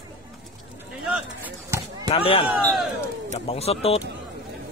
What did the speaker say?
Nam Đen đập bóng rất tốt.